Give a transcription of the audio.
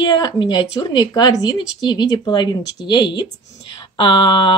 миниатюрные корзиночки в виде половиночки яиц.